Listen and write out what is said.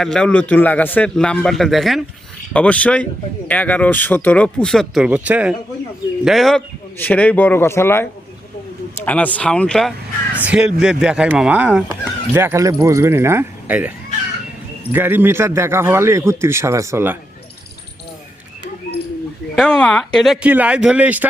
টায়ারটাও নতুন লাগাচ্ছে। নাম্বারটা দেখেন অবশ্যই 111775, বুঝছে? যাই হোক, সেটাই বড় কথা লয়। আমার সাউন্ডটা সেলফ দিয়ে দেখাই মামা, দেখালে বুঝবেনই না। এই দেখ, গাড়ি মিটার দেখা হওয়ালে 31,000 চলা। এ মামা, এটা কি লাইট ধরলে?